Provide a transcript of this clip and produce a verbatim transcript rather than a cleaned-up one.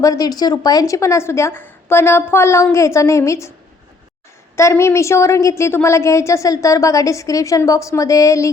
दीडशे रुपयांची पण असू द्या, पण फॉल लावून घ्यायचा नेहमीच. तर मी मिशोवरून घेतली. तुम्हाला घ्यायची असेल तर बघा, डिस्क्रिप्शन बॉक्समध्ये लिंक.